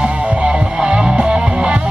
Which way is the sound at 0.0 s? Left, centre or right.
Centre.